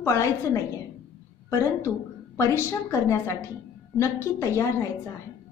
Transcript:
पळायचं नाही आहे, परंतु परिश्रम करण्यासाठी नक्की तयार राहायचं आहे.